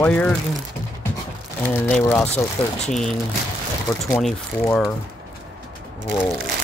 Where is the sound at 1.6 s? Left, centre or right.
Centre.